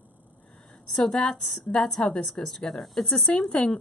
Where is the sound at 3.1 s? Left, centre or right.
Left.